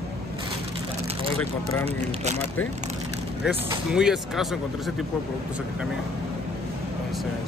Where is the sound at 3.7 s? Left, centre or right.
Centre.